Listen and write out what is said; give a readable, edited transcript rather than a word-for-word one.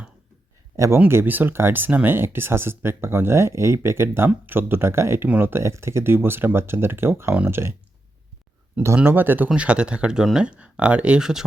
এবং গেভিসল কাইটস নামে একটি সাসেস প্যাক পাওয়া যায়। এই প্যাকের দাম 14 টাকা। এটি মূলত 1 থেকে 2 বছরের বাচ্চাদেরকেও খাওয়ানো যায়। ধন্যবাদ এতক্ষণ সাথে থাকার জন্য। আর এই ওষুধ।